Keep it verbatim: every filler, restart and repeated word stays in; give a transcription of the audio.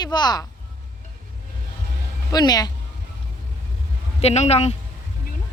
พ่อ พุ่นแม่ เต้นดองดอง